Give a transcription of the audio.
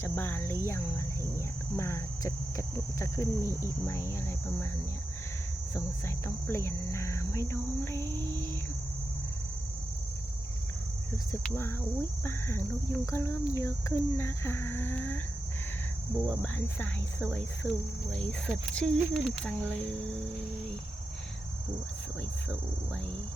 จะบานหรือยังอะไรเงี้ย มาจะขึ้นมีอีกไหมอะไรประมาณเนี้ย สงสัยต้องเปลี่ยนน้ำให้น้องแล้ว รู้สึกว่าอุ้ยปลาหางนกยุงก็เริ่มเยอะขึ้นนะคะ บัวบานสายสวยสวยสดชื่นจังเลย บัวสวยสวย